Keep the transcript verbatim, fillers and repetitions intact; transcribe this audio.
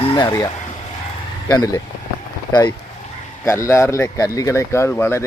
തന്നെ അറിയാം. കണ്ടില്ലേ? ഹായ്, കല്ലാറിലെ കല്ലുകളേക്കാൾ വളരെ.